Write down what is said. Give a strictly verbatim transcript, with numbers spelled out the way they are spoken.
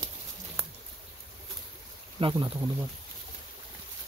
楽なとこ登る。